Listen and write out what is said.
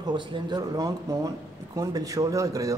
هو slender long bone يكون بال shoulder girdle.